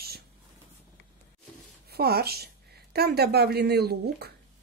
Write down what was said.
Фарш. Там добавленный лук.